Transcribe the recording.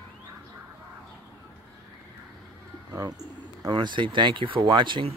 I want to say thank you for watching.